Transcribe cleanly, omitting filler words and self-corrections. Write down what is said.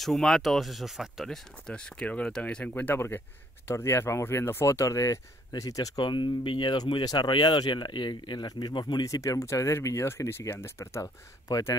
Suma todos esos factores. Entonces quiero que lo tengáis en cuenta porque estos días vamos viendo fotos de sitios con viñedos muy desarrollados y en los mismos municipios muchas veces viñedos que ni siquiera han despertado. Puede tener